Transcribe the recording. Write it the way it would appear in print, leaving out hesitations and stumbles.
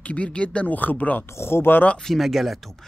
كبير جدا وخبرات، خبراء في مجالاتهم.